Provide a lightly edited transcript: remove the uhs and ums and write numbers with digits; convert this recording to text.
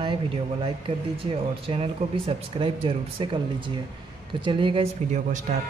आए वीडियो को लाइक कर दीजिए और चैनल को भी सब्सक्राइब ज़रूर से कर लीजिए। तो चलिए गाइस वीडियो को स्टार्ट।